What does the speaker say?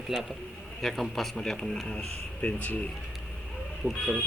घेतला आपण. ह्या कंपासमध्ये आपण पेन्सिल पुट करू.